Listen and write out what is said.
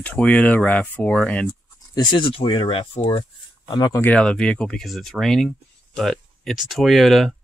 Toyota RAV4, and this is a Toyota RAV4. I'm not going to get out of the vehicle because it's raining, but it's a Toyota.